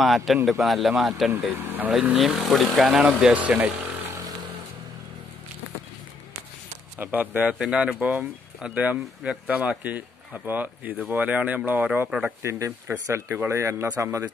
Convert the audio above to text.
മാറ്റമുണ്ട്, ഇപ്പം നല്ല മാറ്റമുണ്ട്. നമ്മൾ ഇനിയും കുടിക്കാനാണ് ഉദ്ദേശിച്ചത്. അപ്പോൾ അദ്ദേഹത്തിന്റെ അനുഭവം അദ്ദേഹം വ്യക്തമാക്കി. അപ്പോൾ ഇതുപോലെയാണ് നമ്മൾ ഓരോ പ്രൊഡക്റ്റിന്റെയും റിസൾട്ടുകൾ. എന്നെ സംബന്ധിച്ച്.